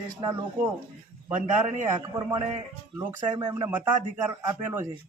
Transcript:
દેશના લોકો બંધારણીય હક પ્રમાણે લોકશાહીમાં એમને મતાધિકાર આપેલો છે.